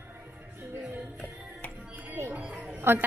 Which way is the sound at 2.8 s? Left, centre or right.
Right.